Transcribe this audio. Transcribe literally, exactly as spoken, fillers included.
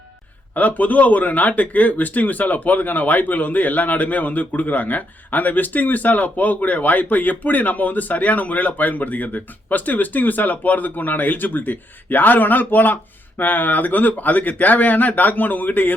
அதாவது பொதுவாக ஒரு நாட்டுக்கு விசிட்டிங் விசால போகிறதுக்கான வாய்ப்புகள் வந்து எல்லா நாடுமே வந்து கொடுக்குறாங்க. அந்த விசிட்டிங் விசால போகக்கூடிய வாய்ப்பை எப்படி நம்ம வந்து சரியான முறையில் பயன்படுத்திக்கிறது? ஃபர்ஸ்ட் விசிட்டிங் விசால போகிறதுக்கு உண்டான எலிஜிபிலிட்டி, யார் வேணாலும் போகலாம். அதுக்கு வந்து அதுக்கு தேவையான டாக்குமெண்ட் உங்ககிட்ட.